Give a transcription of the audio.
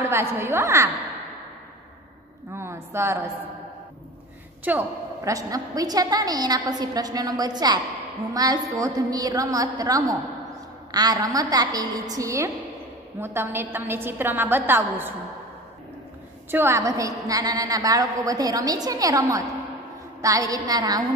આવડવા જોઈએ આ. હા, સરસ. જો પ્રશ્ન પૂછ્યા હતા ને, એના પછી પ્રશ્ન નંબર 4, રૂમાલ શોધની રમત રમો. આ રમત આપેલી છે, હું તમને ચિત્રમાં બતાવું છું. જો આ બધા નાના નાના બાળકો બધા રમે છે ને રમત, તો આવી રીતના રાઉન્ડ.